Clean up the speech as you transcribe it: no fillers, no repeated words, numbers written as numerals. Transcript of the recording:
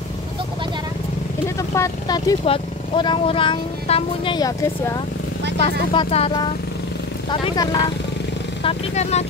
Untuk upacara. Ini tempat tadi buat orang-orang tamunya ya guys ya. Pas upacara. Tapi karena